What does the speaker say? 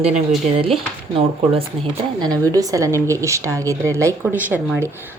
ಮುಂದಿನ ವೀಡಿಯೋದಲ್ಲಿ ನೋಡ್ಕೊಳ್ಳುವ ಸ್ನೇಹಿತರೆ. ನನ್ನ ವೀಡಿಯೋಸ್ ಎಲ್ಲ ನಿಮಗೆ ಇಷ್ಟ ಆಗಿದ್ದರೆ ಲೈಕ್ ಕೊಡಿ, ಶೇರ್ ಮಾಡಿ.